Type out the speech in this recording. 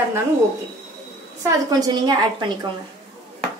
இருந்தாலும் okay. So அது கொஞ்சம் நீங்கள் ஆட் பண்ணிக்கோங்க.